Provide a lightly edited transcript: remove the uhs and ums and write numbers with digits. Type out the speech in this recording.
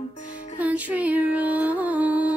Country roads.